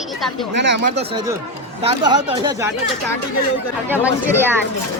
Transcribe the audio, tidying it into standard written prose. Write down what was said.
ના ના, અમાર તો સજો તાર તો હાવ તળિયા જાટે કે ચાટી ગઈ એવું કરે. મંચુરિયન.